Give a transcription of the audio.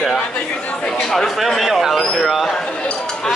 Yeah. Are you filming or? Aloe vera.